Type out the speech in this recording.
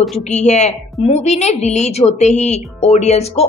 हो चुकी है। मूवी ने रिलीज होते ही ऑडियंस को